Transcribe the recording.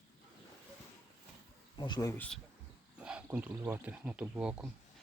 Можливість контролювати мотоблоком.